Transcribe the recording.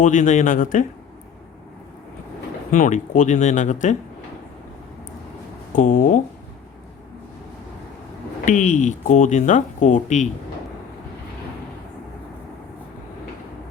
ಕೋದಿಂದ ಏನಾಗುತ್ತೆ ನೋಡಿ, ಕೋದಿಂದ ಏನಾಗುತ್ತೆ? ಕೋ ಟಿ, ಕೋದಿಂದ ಕೋಟಿ.